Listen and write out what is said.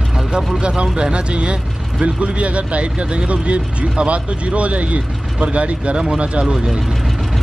हल्का फुल्का साउंड रहना चाहिए, बिल्कुल भी अगर टाइट कर देंगे तो ये आवाज़ तो जीरो हो जाएगी, पर गाड़ी गर्म होना चालू हो जाएगी।